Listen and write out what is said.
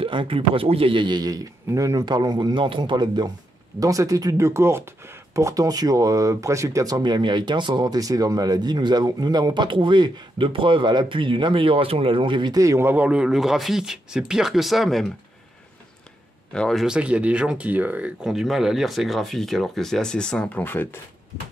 Inclut presque. Oui, aïe, aïe, aïe, aïe. N'entrons pas là-dedans. Dans cette étude de cohorte portant sur presque 400 000 Américains sans antécédent de maladie, nous n'avons pas trouvé de preuves à l'appui d'une amélioration de la longévité. Et on va voir le graphique, c'est pire que ça même. Alors je sais qu'il y a des gens qui ont du mal à lire ces graphiques, alors que c'est assez simple en fait.